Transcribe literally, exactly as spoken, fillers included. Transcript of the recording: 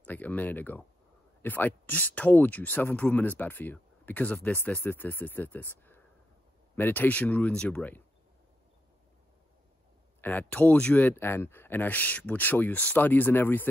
Like a minute ago. If I just told you self-improvement is bad for you because of this, this, this, this, this, this, this. Meditation ruins your brain. And I told you it, and, and I sh- would show you studies and everything.